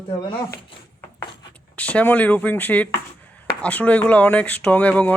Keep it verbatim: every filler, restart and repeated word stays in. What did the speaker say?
হবে না। Shyamoli roofing sheet আসলে এগুলো অনেক স্ট্রং এবং।